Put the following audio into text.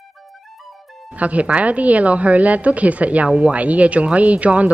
求其擺咗啲嘢落去呢，都其實有位嘅，仲可以裝到。